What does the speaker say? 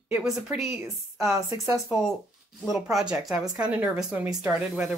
It was a pretty successful little project. I was kind of nervous when we started whether